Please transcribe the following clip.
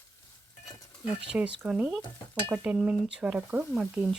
Mix చేసుకొని ఒక 10 minutes వరకు మగ్గించు.